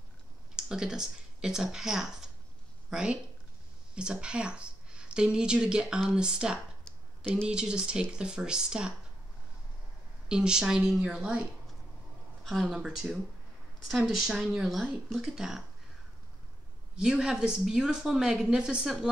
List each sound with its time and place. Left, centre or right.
0.6 s a woman's voice: centre
10.2 s speech: centre
12.4 s speech: centre
16.9 s speech: centre